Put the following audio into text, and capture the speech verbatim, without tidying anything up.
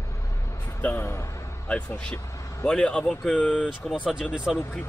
Putain, ah, ils font chier. Bon allez, avant que je commence à dire des saloperies.